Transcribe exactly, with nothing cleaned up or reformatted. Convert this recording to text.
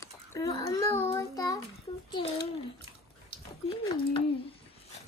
엄마 오다. 음.